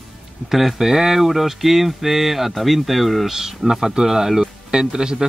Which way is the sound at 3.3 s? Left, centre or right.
Centre.